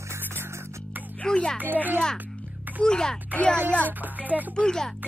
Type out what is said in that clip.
Booyah, yeah. Booyah, yeah, yeah. Booyah.